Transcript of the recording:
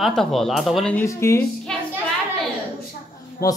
আতা ফল। আতা ফল English কি?